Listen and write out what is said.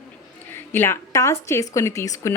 ఇలా టాస్ చేసుకొని తీసుకున్న.